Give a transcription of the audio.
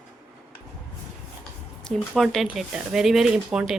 Important letter, very very important.